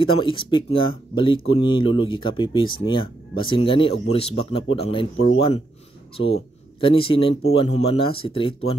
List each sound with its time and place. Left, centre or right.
0.0 s speech: left
6.1 s speech: left